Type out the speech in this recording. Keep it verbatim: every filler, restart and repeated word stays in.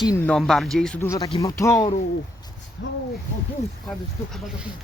Inną bardziej, jest tu dużo takich motorów. O, motorska, jest tu chyba dosyć.